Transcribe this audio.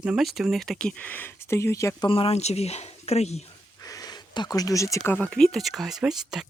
Бачите, в них такі стають як помаранчеві краї. Також дуже цікава квіточка, ось бачите.